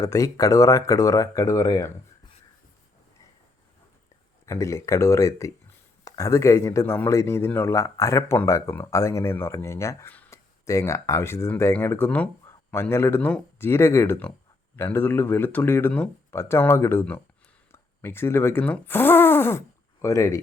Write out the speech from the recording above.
ഈ കടുവറ കടുവറ കടുവറയാണ്. കണ്ടില്ലേ, കടുവറ എത്തി. അത് കഴിഞ്ഞിട്ട് നമ്മൾ ഇനി ഇതിനുള്ള അരപ്പുണ്ടാക്കുന്നു. അതെങ്ങനെയെന്ന് പറഞ്ഞു കഴിഞ്ഞാൽ, തേങ്ങ ആവശ്യത്തിന് തേങ്ങ എടുക്കുന്നു, മഞ്ഞളിടുന്നു, ജീരകം ഇടുന്നു, 2 തുള്ളി വെളുത്തുള്ളി ഇടുന്നു, പച്ചമുളക് ഇടുന്നു, മിക്സിയിൽ വയ്ക്കുന്നു, ഒരടി.